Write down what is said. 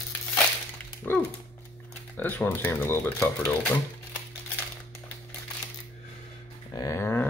Woo! This one seemed a little bit tougher to open. And